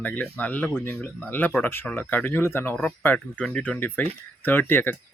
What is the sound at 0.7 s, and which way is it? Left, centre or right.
Speech, left.